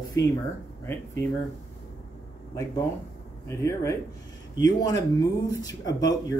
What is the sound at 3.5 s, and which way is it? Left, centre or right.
Speech, centre.